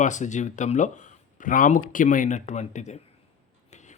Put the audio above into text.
విశ్వాస జీవితంలో ప్రాముఖ్యమైనటువంటిది.